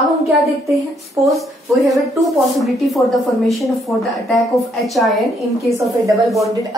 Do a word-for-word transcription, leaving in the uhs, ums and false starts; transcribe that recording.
अब हम क्या देखते हैं, suppose we have a two possibility for the formation for the attack of H ion in case of a double bonded.